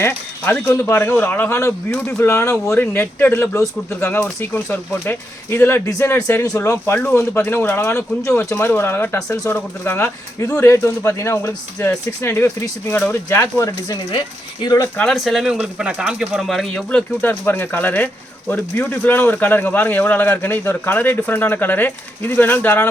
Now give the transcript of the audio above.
அதுக்கு வந்து பாருங்க, ஒரு அழகான பியூட்டிஃபுல்லான ஒரு நெட்டடில் ப்ளவுஸ் கொடுத்துருக்காங்க, ஒரு சீக்வன்ஸ் ஒர்க் போட்டு. இதெல்லாம் டிசைனர் சரின்னு சொல்லுவோம். பல்லு வந்து பார்த்தீங்கன்னா ஒரு அழகான குஞ்சம் வச்ச மாதிரி ஒரு அழகாக டசல்ஸோட கொடுத்துருக்காங்க. இதுவும் ரேட் வந்து பார்த்தீங்கன்னா உங்களுக்கு 695 ஃப்ரீ ஷிப்பிங்கோட ஒரு ஜாக் ஒரு டிசைன் இது. இதில் உள்ள கலர்ஸ் எல்லாமே உங்களுக்கு இப்போ நான் காமிக்க போகிறேன் பாருங்க. எவ்வளோ க்யூட்டாக இருக்கு பாருங்க கலரு. ஒரு பியூட்டிஃபுல்லான ஒரு கலருங்க. பாருங்க எவ்வளோ அழகா இருக்குன்னு. இது ஒரு கலரே டிஃப்ரெண்டான கலரு. இது வேணாலும் தாராளமாக.